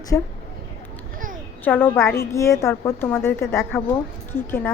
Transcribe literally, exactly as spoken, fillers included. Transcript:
চলো বাড়ি গিয়ে তারপর তোমাদেরকে দেখাবো কি কেনা।